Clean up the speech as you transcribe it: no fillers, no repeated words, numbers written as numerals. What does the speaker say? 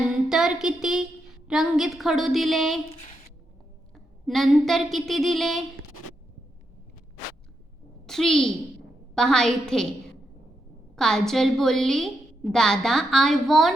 नंतर किती रंगीत खडू दिले? नंतर किती दिले? थ्री. पहा, इथे काजल बोलली, "दादा, I want."